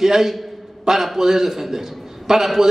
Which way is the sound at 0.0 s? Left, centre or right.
Centre.